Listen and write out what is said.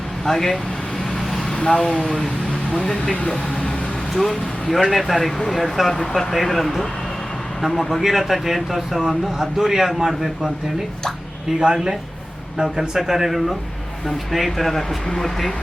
ಹಾಗೆ ನಾವು ಮುಂದಿನ ತಿಂಗಳು ಜೂನ್ 7ನೇ ತಾರೀಕು 2025ರಂದು ನಮ್ಮ ಭಗೀರಥ ಜಯಂತ್ಯೋತ್ಸವವನ್ನು ಅದ್ಧೂರಿಯಾಗಿ ಮಾಡಬೇಕು ಅಂತೇಳಿ ಈಗಾಗಲೇ ನಾವು ಕೆಲಸ ಕಾರ್ಯಗಳನ್ನು ನಮ್ಮ ಸ್ನೇಹಿತರಾದ ಕೃಷ್ಣಮೂರ್ತಿ.